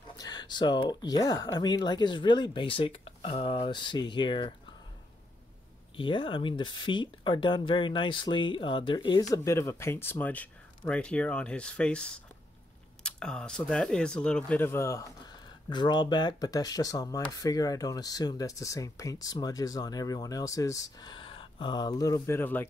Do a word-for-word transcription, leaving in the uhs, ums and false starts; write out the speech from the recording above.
So yeah, I mean, like, it's really basic. Uh, let's see here. Yeah, I mean, the feet are done very nicely. Uh, there is a bit of a paint smudge right here on his face. Uh, so that is a little bit of a drawback, but that's just on my figure. I don't assume that's the same paint smudges on everyone else's. Uh, a little bit of like